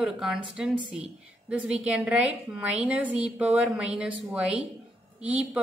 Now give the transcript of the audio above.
ஒரு constant c. This we can write minus e power minus y e.